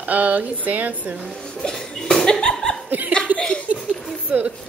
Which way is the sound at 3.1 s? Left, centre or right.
Right.